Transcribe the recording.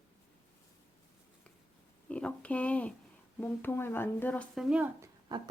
이렇게 몸통을 만들었으면 아까